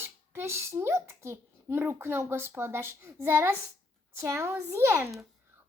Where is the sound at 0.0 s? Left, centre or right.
Right.